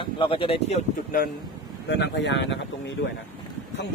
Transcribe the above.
เราก็จะได้เที่ยวจุดเนินนางพญานะครับ ตรงนี้ด้วยนะ ข้าง